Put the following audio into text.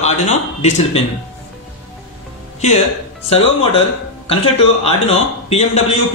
Arduino digital pin. Here servo motor connected to Arduino PMW.